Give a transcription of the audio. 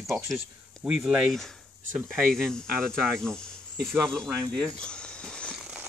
Boxes, we've laid some paving at a diagonal. If you have a look round here,